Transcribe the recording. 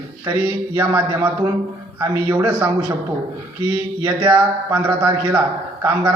तरी या माध्यमातून आम्ही एवढंच सांगू शकतो की येत्या 15 तारखेला कामगार.